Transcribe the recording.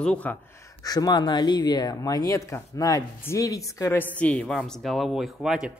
Shimano Alivio монетка на 9 скоростей. Вам с головой хватит.